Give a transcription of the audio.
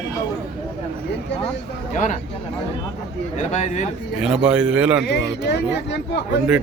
ఏమన్నా 85,000. 85,000 అంటున్నారు రెండు.